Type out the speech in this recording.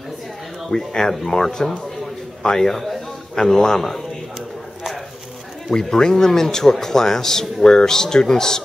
We add Martin, Aya, and Lana. We bring them into a class where students